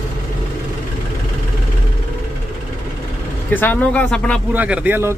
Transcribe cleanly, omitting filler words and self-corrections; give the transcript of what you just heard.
किसानों का सपना पूरा कर दिया लोग।